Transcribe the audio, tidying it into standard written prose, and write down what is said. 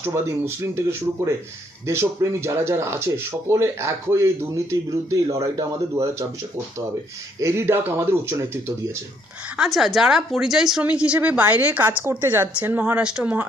রাষ্ট্রবাদী মুসলিম থেকে শুরু করে দেশপ্রেমী যারা যারা আছে সকলে এক হয়ে এই দুর্নীতির বিরুদ্ধে এই লড়াইটা আমাদের 2026-এ করতে হবে। এরই ডাক আমাদের উচ্চ নেতৃত্ব দিয়েছে। আচ্ছা, যারা পরিযায়ী শ্রমিক হিসেবে বাইরে কাজ করতে যাচ্ছেন মহারাষ্ট্র,